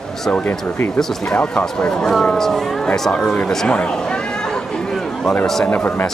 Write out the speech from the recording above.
So again, to repeat, this was the Al cosplay from I saw earlier this morning while they were setting up for the.